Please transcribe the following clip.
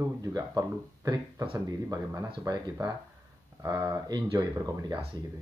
Juga perlu trik tersendiri bagaimana supaya kita enjoy berkomunikasi gitu.